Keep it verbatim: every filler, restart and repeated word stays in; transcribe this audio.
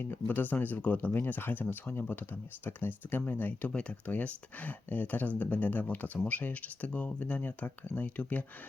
Bo doznał niezwykłego odnowienia, zachęcam do słuchania, bo to tam jest. Tak na Instagramie, na YouTube, tak to jest. Teraz będę dawał to, co muszę jeszcze z tego wydania, tak, na YouTubie.